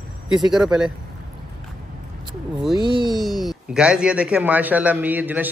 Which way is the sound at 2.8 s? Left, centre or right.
Centre.